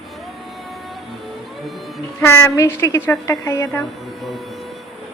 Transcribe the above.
হ্যাঁ, মিষ্টি কিছু একটা খাইয়ে দাও।